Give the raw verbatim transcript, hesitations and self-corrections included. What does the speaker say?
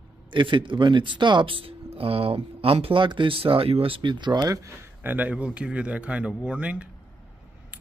If it when it stops, uh, unplug this, uh, U S B drive, and I will give you that kind of warning.